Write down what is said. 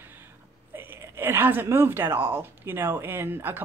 It hasn't moved at all, you know, in a couple.